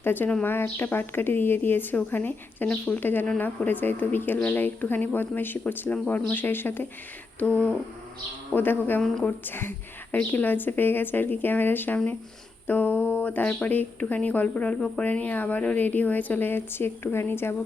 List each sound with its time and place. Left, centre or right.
0.0 s speech: left
7.3 s a woman's voice: left